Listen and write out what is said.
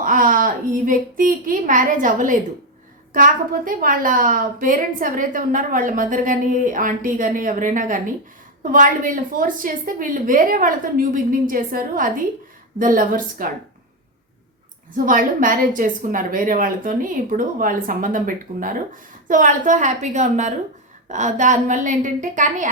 ఈ వ్యక్తికి మ్యారేజ్ అవ్వలేదు. కాకపోతే వాళ్ళ పేరెంట్స్ ఎవరైతే ఉన్నారో, వాళ్ళ మదర్ కానీ ఆంటీ కానీ ఎవరైనా కానీ, వాళ్ళు వీళ్ళని ఫోర్స్ చేస్తే వీళ్ళు వేరే వాళ్ళతో న్యూ బిగినింగ్ చేశారు. అది the lovers card. So వాళ్ళు మ్యారేజ్ చేసుకున్నారు వేరే వాళ్ళతోని, ఇప్పుడు వాళ్ళు సంబంధం పెట్టుకున్నారు. సో వాళ్ళతో హ్యాపీగా ఉన్నారు. దానివల్ల ఏంటంటే కానీ.